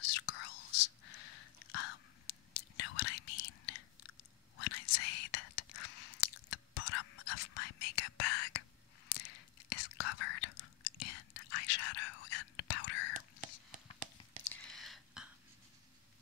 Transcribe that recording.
Most girls know what I mean when I say that the bottom of my makeup bag is covered in eyeshadow and powder.